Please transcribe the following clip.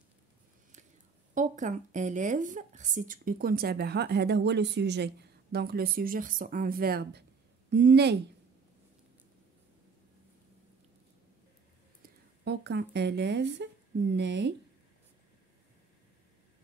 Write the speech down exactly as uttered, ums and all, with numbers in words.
Aucun élève خص يكون تابعها، هذا هو le sujet. Donc le sujet خصو un verbe. N'est. Aucun élève n'est.